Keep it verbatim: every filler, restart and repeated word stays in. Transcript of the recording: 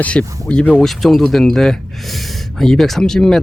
이백오십 정도 된데 한 이백삼십 미터.